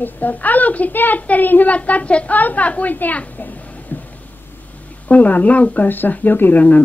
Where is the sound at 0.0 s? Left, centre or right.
Left.